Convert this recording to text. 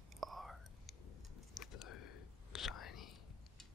are so shiny.